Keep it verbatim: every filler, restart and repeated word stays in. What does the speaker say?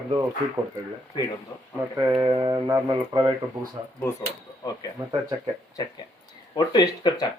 ಅದು ಫೀಡ್ ಕೊಡ್ತಾ ಇದ್ವಿ. ಫೀಡ್ ಒಂದು. ಮತ್ತೆ ನಾರ್ಮಲ್ ಪ್ರೈವೇಟ್ ಬೂಸ. ಬೂಸು ಒಂದು, ಓಕೆ. ಮತ್ತೆ ಚಕ್ಕೆ. ಚಕ್ಕೆ. ಒಟ್ಟು ಎಷ್ಟು ಖರ್ಚಾಗ್ತದೆ?